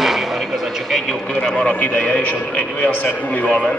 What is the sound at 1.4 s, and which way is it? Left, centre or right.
A man's voice, centre.